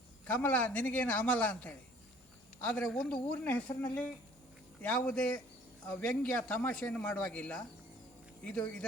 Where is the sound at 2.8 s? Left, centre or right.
Centre.